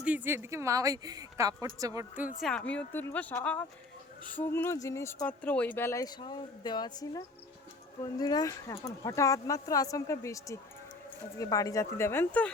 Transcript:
দিয়েছি। এদিকে মা ওই কাপড় চোপড় তুলছে, আমিও তুলবো। সব শুকনো জিনিসপত্র ওই বেলায় সব দেওয়া ছিল। বন্ধুরা, এখন হঠাৎ মাত্র আচমকা বৃষ্টি, আজকে বাড়ি যেতে দেবেন তো?